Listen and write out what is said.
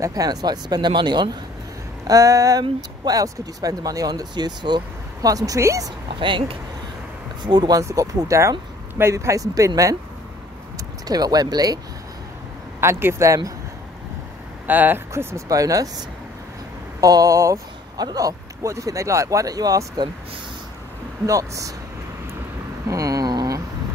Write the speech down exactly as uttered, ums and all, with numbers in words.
Their parents like to spend their money on. Um, what else could you spend the money on that's useful? Plant some trees, I think, for all the ones that got pulled down. Maybe pay some bin men to clear up Wembley and give them a Christmas bonus of, I don't know, what do you think they'd like? Why don't you ask them? Not, hmm.